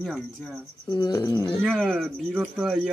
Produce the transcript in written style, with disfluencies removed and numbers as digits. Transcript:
Angja. Ia birota ia.